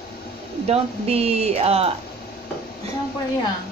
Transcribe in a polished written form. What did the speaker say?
Don't be Saan po niya?